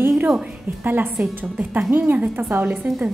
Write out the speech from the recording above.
Peligro está al acecho de estas niñas, de estas adolescentes.